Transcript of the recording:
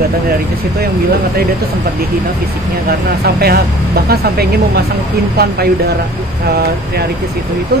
Gugatan Ria Ricis itu yang bilang katanya dia tuh sempat dihina fisiknya karena bahkan sampai ingin memasang implan payudara Ria Ricis itu.